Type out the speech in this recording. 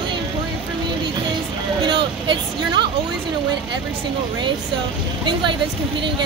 Really important for me because, you know, you're not always going to win every single race, so things like this, competing against